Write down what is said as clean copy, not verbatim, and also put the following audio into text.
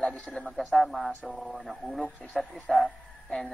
Lagi sila magkasama, so nahulog sa isa't isa. And